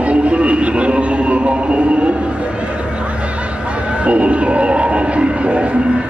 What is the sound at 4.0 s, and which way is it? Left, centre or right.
Music, right.